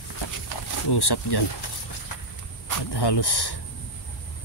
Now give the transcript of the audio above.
Usap dyan. At halos.